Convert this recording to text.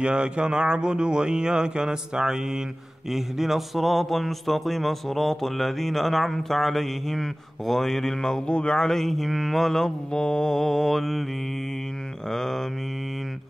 إياك نعبد وإياك نستعين. اهدنا الصراط المستقيم صراط الذين أنعمت عليهم غير المغضوب عليهم ولا الضالين. آمين.